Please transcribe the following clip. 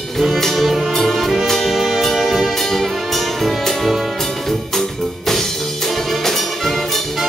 (no speech)